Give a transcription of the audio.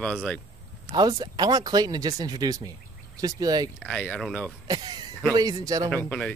I was like, I want Clayton to just introduce me. Just be like, I don't know. Ladies and gentlemen. I don't want to.